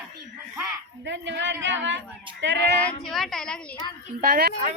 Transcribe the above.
धन्यवाद द्यावा. तर वाटायला लागली. बघा.